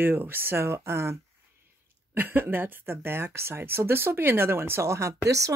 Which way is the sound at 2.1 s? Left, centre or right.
Right.